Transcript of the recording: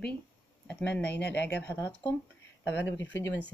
أتمنى ينال إعجاب حضراتكم. لو عجبك الفيديو ما.